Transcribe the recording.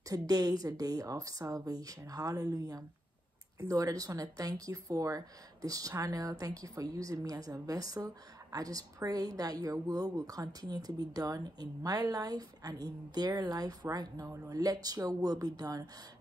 Today is a day of salvation. Hallelujah. Lord, I just want to thank you for this channel. Thank you for using me as a vessel. I just pray that your will will continue to be done in my life and in their life right now, Lord. Let your will be done.